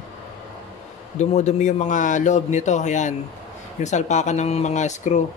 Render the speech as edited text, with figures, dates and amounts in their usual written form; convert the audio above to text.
Dumudumi yung mga loob nito. Ayan, yung salpakan ng mga screw.